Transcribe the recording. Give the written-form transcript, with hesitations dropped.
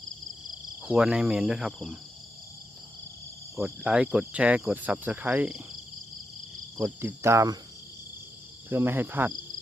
ครัวในเมนด้วยครับผม กดไลค์กดแชร์กด Subscribe กดติดตาม เพื่อไม่ให้พลาด